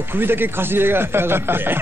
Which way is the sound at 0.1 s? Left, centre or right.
Right.